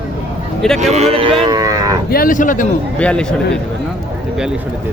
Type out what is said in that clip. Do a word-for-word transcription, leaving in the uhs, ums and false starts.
এটা কেমন হলে দিবেন? বিয়াল্লিশ হলে দেবো। বিয়াল্লিশ হলে দিয়ে দেবেন না? বিয়াল্লিশ হলে দিয়ে।